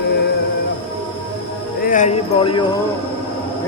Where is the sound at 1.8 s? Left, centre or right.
Left.